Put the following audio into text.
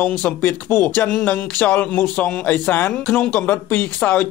ងសម្ពាធខ្ពស់ចិននិងខ្យល់មូសុងឦសានក្នុងកម្រិតពីខ្សោយ។